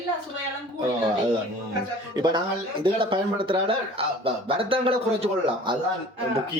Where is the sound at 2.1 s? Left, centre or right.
Centre.